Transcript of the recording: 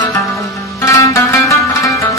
(no speech)